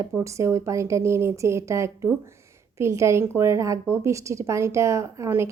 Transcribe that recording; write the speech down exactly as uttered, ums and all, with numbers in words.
পড়ছে, ওই পানিটা নিয়ে নিয়েছি। এটা একটু ফিল্টারিং করে রাখবো। বৃষ্টির পানিটা অনেক।